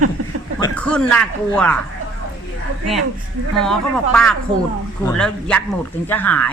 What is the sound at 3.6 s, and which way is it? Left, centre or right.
Speech, centre.